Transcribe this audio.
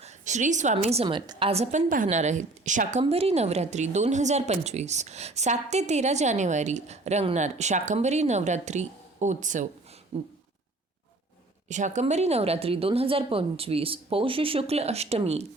श्री स्वामी समर्थ. आज आपण पाहणार आहेत शाकंभरी नवरात्री 2025. 7 ते 13 जानेवारी रंगणार शाकंभरी नवरात्री उत्सव. शाकंभरी नवरात्री 2025, पौष शुक्ल अष्टमी.